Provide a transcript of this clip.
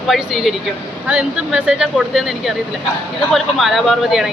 വഴി സ്വീകരിക്കും. അതെന്ത് മെസ്സേജാണ് കൊടുത്തതെന്ന് എനിക്കറിയത്തില്ല. ഇതുപോലെ ഇപ്പോൾ മാലാപാർവതിയാണെങ്കിൽ.